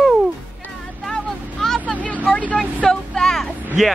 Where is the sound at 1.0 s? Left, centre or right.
Centre.